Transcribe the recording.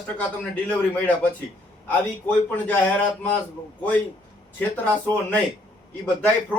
ટકા તમને ડિલિવરી મળ્યા પછી. આવી કોઈ પણ જાહેરાતમાં કોઈ છેતરાશો નહીં, એ બધાય ફ્રોડ.